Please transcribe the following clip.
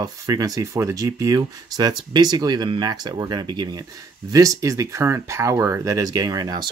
Frequency for the GPU. So that's basically the max that we're going to be giving it. This is the current power that is getting right now. So